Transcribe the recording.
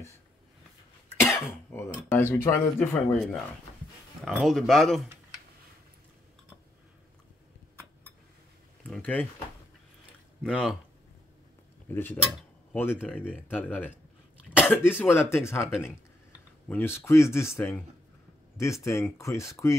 Hold on. Guys, we're trying it a different way now. I hold the bottle. Okay. Now, hold it right there. This is what I think's happening. When you squeeze this thing squeeze.